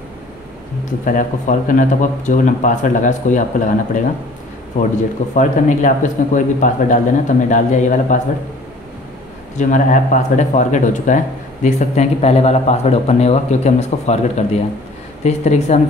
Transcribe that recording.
तो पहले आपको फॉरवर्ड करना है, तो आपको जो पासवर्ड लगा है उसको ही आपको लगाना पड़ेगा 4 डिजिट को। फॉरवर्ड करने के लिए आपको इसमें कोई भी पासवर्ड डाल देना है, तो हमने डाल दिया ये वाला पासवर्ड। तो जो हमारा ऐप पासवर्ड है फॉरगेट हो चुका है। देख सकते हैं कि पहले वाला पासवर्ड ओपन नहीं होगा क्योंकि हमने इसको फॉरगेट कर दिया। तो इस तरीके से हम।